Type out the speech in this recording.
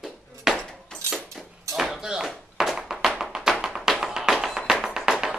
あ、やったか。